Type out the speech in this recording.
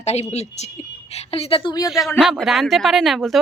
তাই বলেছি। আমি তা তুমিও তো এখন মা রাঁধতে পারে না বলতে।